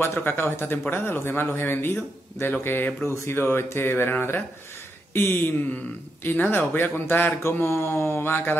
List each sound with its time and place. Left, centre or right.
0.0 s speech: left
7.9 s mantra: left